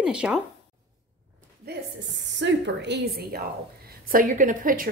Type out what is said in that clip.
Goodness, y'all. This is super easy, y'all. So you're going to put your